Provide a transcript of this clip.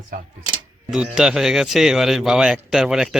4 piece. দুধটা হয়ে গেছে, এবারে বাবা একটার পর একটা।